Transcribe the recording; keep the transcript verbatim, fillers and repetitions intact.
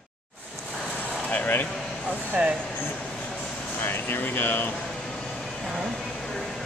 All right, ready? Okay. All right, here we go. Uh-huh.